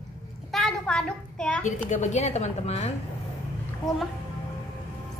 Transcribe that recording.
Kita aduk-aduk ya. Jadi 3 bagian ya teman-teman. Rumah.